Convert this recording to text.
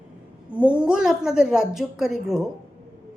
মঙ্গল আপনাদের রাজ্যকারী গ্রহ।